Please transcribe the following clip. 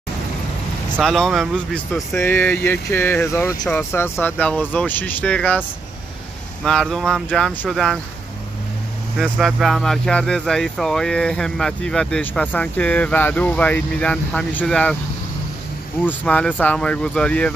سلام، امروز 23/1/1400 ساعت 12:06 است. مردم هم جمع شدن نسبت به عملکرد ضعیف آقای همتی و دژپسند که وعده و وعید می‌دن، همیشه در بورس محل سرمایه گذاری.